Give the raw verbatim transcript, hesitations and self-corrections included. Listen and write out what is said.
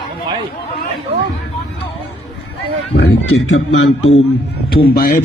หมายเลขเจ็ดครับบ้านตูมทุ่มไปให้